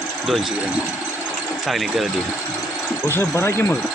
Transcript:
200 gram. चांगली करडी. हो साहेब, बरा की मग.